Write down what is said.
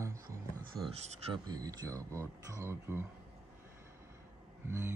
For my first crappy video about how to make.